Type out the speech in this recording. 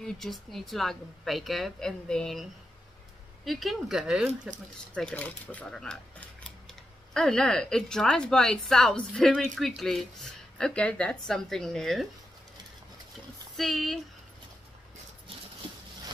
You just need to like bake it and then you can go. Let me just take it off because I don't know. Oh no, it dries by itself very quickly. Okay, that's something new. You can see.